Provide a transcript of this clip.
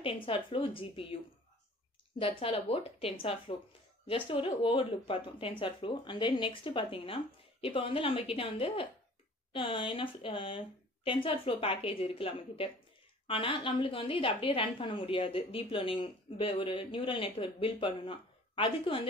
TensorFlow GPU. That's all about TensorFlow. Just ஒரு over look பார்த்தோம் TensorFlow. And then next பார்த்தீங்கன்னா இப்போ வந்து நம்ம கிட்ட வந்து என்ன tensor flow package இருக்குது நம்மக்கிட்ட. ஆனால் நம்மளுக்கு வந்து இதை அப்படியே ரன் பண்ண முடியாது. டீப் லேர்னிங் ஒரு neural network build பண்ணணும்னா அதுக்கு வந்து.